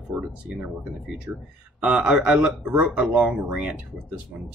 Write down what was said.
Forward to seeing their work in the future. I wrote a long rant with this one.